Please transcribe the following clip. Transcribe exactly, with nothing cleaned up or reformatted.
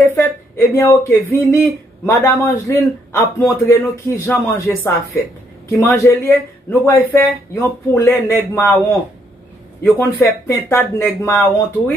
Fèt, ebyen ok, vini, Madame Angeline ap montre nou ki jan manje sa fèt. Ki manje li ye, nou pral fè yon poulet nèg mawon. Yo konn fè pentad nèg mawon tou.